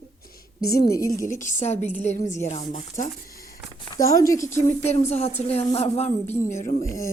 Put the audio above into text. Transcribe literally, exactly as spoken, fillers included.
bizimle ilgili kişisel bilgilerimiz yer almakta. Daha önceki kimliklerimizi hatırlayanlar var mı bilmiyorum.